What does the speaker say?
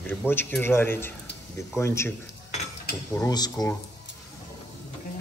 Грибочки жарить, бекончик, кукурузку.